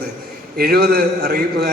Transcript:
70 അറിയിപ്പുകാർ.